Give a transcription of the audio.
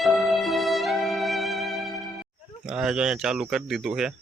આ જો અહીંયા ચાલુ કરી દીધું છે.